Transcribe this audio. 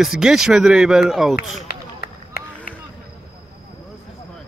Geçmedi Reyber out.